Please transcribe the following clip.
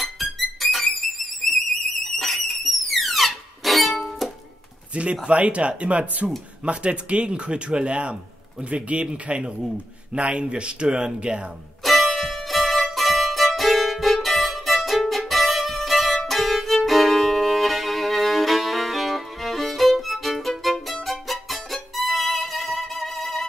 Sie lebt weiter, immerzu, macht als Gegenkultur Lärm. Und wir geben keine Ruh, nein, wir stören gern.